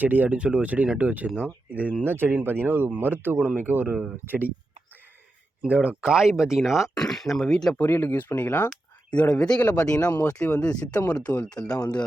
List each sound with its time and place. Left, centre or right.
0.0 s speech: right
0.3 s speech: right
2.0 s speech: right
5.6 s speech: right
6.1 s speech: centre
6.9 s speech: centre
7.9 s speech: left
9.3 s speech: centre
9.6 s speech: left
9.8 s speech: left